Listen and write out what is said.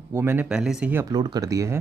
वो मैंने पहले से ही अपलोड कर दिए हैं।